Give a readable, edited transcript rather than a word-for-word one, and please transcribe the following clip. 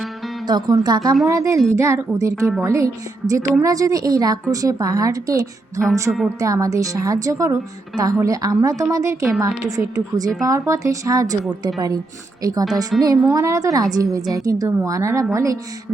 তখন কাকামোড়াদের লিডার ওদেরকে বলে যে তোমরা যদি এই রাক্ষসের পাহাড়কে ধ্বংস করতে আমাদের সাহায্য করো, তাহলে আমরা তোমাদেরকে মাট্টু ফেট্টু খুঁজে পাওয়ার পথে সাহায্য করতে পারি। এই কথা শুনে মোয়ানারা তো রাজি হয়ে যায়, কিন্তু মোয়ানারা বলে।